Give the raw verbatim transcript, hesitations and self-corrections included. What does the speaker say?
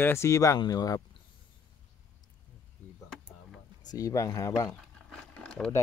สี่บังนี่บ่ครับ สี่บังห้าบัง สี่บังห้าบัง เราได้